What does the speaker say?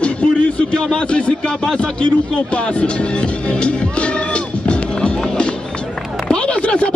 Por isso que eu amasso esse cabaço aqui no compasso. Palmas pra essa.